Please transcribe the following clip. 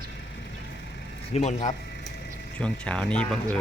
นิมนต์ครับ ช่วงเช้านี้บังเอิญ